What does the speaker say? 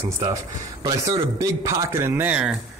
and stuff. But I sewed a big pocket in there.